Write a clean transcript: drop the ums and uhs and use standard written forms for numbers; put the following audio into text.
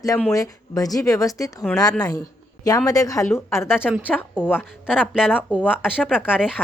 असल्यामुळे भजी व्यवस्थित होणार नाही. यामध्ये घालू अर्धा चमचा ओवा. तर आपल्याला ओवा अशा प्रकारे.